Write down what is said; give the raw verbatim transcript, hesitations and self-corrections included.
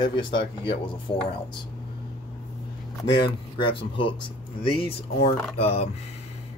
Heaviest I could get was a four ounce. Then grab some hooks. These aren't um,